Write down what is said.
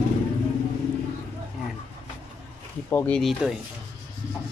Yan. May pogi dito eh.